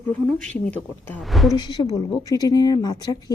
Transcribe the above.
গ্রহণও সীমিত করতে হবে। পরিশেষে বলবো, ক্রিয়েটিনিনের মাত্রা।